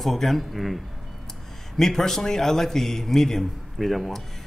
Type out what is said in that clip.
Again. Me personally, I like the medium. Medium one.